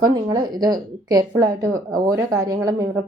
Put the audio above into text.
അപ്പം നിങ്ങൾ ഇത് കെയർഫുള്ളായിട്ട് ഓരോ കാര്യങ്ങളും ഇവരുടെ.